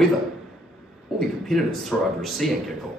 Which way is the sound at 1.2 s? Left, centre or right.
Centre.